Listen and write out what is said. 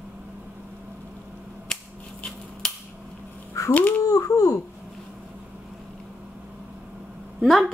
Hoo-hoo. Not